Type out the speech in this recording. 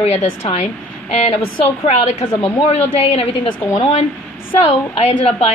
Area this time, and it was so crowded because of Memorial Day and everything that's going on. So I ended up buying.